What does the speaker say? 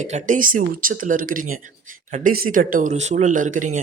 கடைசி உச்சத்தில் இருக்கிறீங்க, கடைசி கட்ட ஒரு சூழலில் இருக்கிறீங்க.